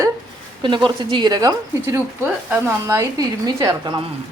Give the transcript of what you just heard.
പിന്നെ കുറച്ച് ജീരകം, ഇച്ചിരി ഉപ്പ്, അത് നന്നായി തിരുമ്മി ചേർക്കണം.